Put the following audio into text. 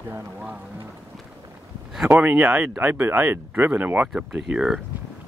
Yeah, in a while, yeah. Oh, I mean, yeah, I had driven and walked up to here.